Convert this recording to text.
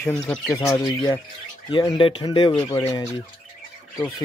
सबके साथ हुई है। ये अंडे ठंडे हुए पड़े हैं जी। तो।